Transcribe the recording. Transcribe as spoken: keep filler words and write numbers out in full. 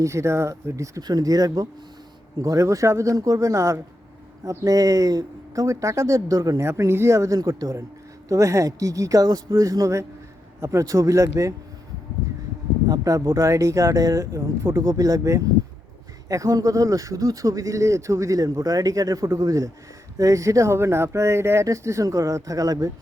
সেটা ডিসক্রিপশনে দিয়ে রাখবো। ঘরে বসে আবেদন করবেন, আর আপনি কাউকে টাকা দেওয়ার দরকার নেই, আপনি নিজেই আবেদন করতে পারেন। তবে হ্যাঁ, কী কী কাগজ প্রয়োজন হবে? আপনার ছবি লাগবে, আপনার ভোটার আইডি কার্ডের ফটোকপি লাগবে। এখন কথা হলো, শুধু ছবি দিলে, ছবি দিলেন, ভোটার আইডি কার্ডের ফটোকপি দিলেন, সেটা হবে না, আপনার এটা অ্যাটেস্টেশন করা থাকা লাগবে।